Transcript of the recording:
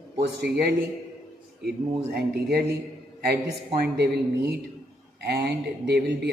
Posteriorly, it moves anteriorly. At this point they will meet and they will be